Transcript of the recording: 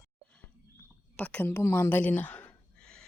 Bakın bu mandalina.